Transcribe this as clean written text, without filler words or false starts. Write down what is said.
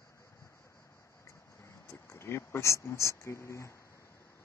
Какая-то крепость на скале.